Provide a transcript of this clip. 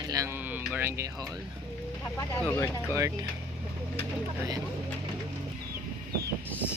Ilang barangay hall, covered court. Ayan.